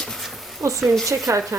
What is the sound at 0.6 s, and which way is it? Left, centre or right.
Speech, right.